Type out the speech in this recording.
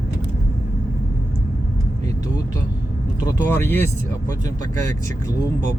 І тут. Ну, тротуар є, а потім така як чи клумба.